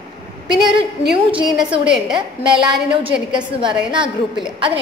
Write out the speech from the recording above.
പിന്നെ ഒരു new genus കൂടെ ഉണ്ട്, മെലാനിനോജെനിക്കസ് എന്ന് പറയുന്ന ആ ഗ്രൂപ്പിൽ. അതിനെ.